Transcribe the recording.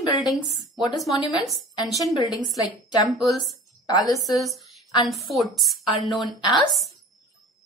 Buildings. What is monuments? Ancient buildings like temples, palaces and forts are known as